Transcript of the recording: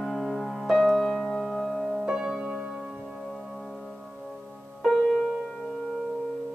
(no speech)